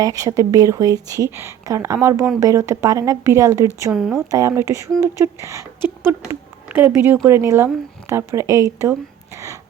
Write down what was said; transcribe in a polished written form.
একসাথে বের হয়েছি, কারণ আমার বোন বেরোতে পারে না বিড়ালদের জন্য, তাই আমরা একটু সুন্দর চিটপুট করে ভিডিও করে নিলাম। তারপরে এই তো।